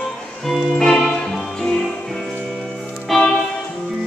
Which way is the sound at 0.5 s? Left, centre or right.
Centre.